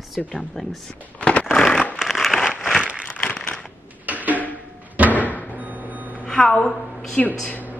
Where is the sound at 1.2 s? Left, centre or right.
Left.